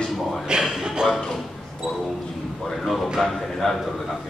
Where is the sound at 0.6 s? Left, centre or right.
Centre.